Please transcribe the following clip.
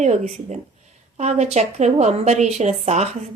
ಪ್ರಯೋಗಿಸಿದನು. ಆಗ ಚಕ್ರವು ಅಂಬರೀಷನ ಸಾಹಸದ.